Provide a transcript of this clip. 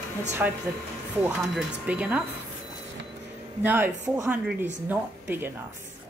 Let's hope that 400's big enough. No, 400 is not big enough.